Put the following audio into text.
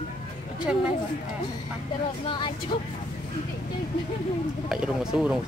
ជើងនេះ ទៅរត់មកអាចជប់ រងស៊ូរង។